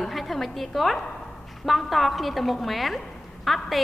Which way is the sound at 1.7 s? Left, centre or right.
Centre.